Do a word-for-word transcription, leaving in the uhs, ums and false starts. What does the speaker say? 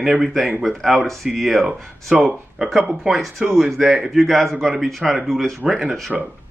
And everything without a C D L. So a couple points too is that if you guys are gonna be trying to do this renting a truck,